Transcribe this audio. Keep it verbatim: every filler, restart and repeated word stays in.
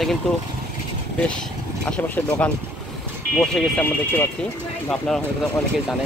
কিন্তু বেশ আশেপাশের দোকান বসে গেছে আমরা দেখতে পাচ্ছি, বা আপনারা হয়তো অনেকেই জানেন।